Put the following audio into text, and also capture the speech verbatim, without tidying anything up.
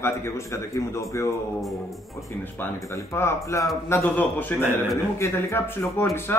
Κάτι κι εγώ στην κατοχή μου το οποίο όχι είναι σπάνιο και τα λοιπά. Απλά να το δω πώς ήταν, ρε παιδί Ναι, ναι, ναι. μου, και τελικά ψιλοκόλλησα.